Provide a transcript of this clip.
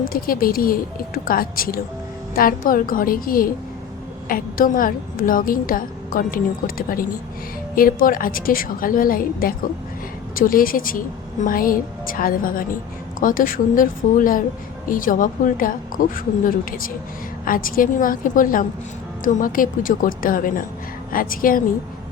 থেকে বেরিয়ে একটু কাজ ছিল, তারপর ঘরে গিয়ে একদম আর ব্লগিংটা কন্টিনিউ করতে পারিনি। এরপর আজকে সকালবেলায় দেখো চলে এসেছি মায়ের ছাদ বাগানে। কত সুন্দর ফুল, আর এই জবা ফুলটা খুব সুন্দর উঠেছে। আজকে আমি মাকে বললাম, তোমাকে পুজো করতে হবে না, আজকে আমি